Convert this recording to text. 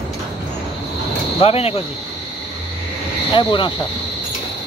Va bene così. È buono așa.